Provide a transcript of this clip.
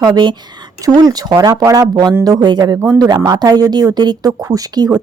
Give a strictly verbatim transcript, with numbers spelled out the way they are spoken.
হবে, চুল ঝরা পড়া বন্ধ হয়ে যাবে। বন্ধুরা, মাথায় যদি অতিরিক্ত খুশকি।